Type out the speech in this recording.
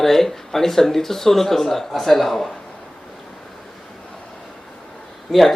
आहे आणि संधीचं सोनं करून असायला हवा. मी आधी.